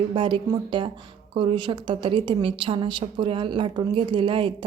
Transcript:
बारीक मोठ्या करू शकता. तर इथे मी छान अशा पुऱ्या लाटून घेतलेल्या आहेत.